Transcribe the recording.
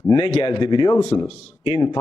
Ne geldi biliyor musunuz?